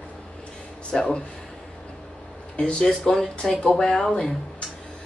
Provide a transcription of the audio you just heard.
So it's just going to take a while, and